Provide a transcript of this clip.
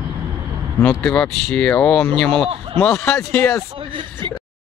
Ну ты вообще, о, мне молодец.